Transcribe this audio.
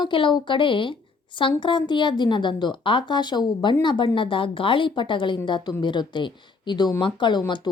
ಕೆಲವು ಕಡೆ ಸಂಕ್ರಾಂತಿಯ ದಿನದಂದು ಆಕಾಶವು ಬಣ್ಣ ಬಣ್ಣದ ಗಾಳಿಪಟಗಳಿಂದ ತುಂಬಿರುತ್ತೆ. ಇದು ಮಕ್ಕಳು ಮತ್ತು.